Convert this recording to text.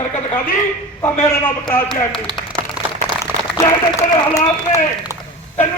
کر کے دکھا دی تاں میرا نام وکاس جین نہیں۔ جے تیرے حالات نیں تینوں۔